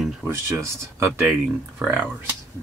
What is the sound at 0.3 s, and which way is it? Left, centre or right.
Speech, right.